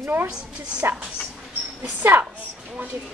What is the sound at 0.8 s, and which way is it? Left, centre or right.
Speech, right.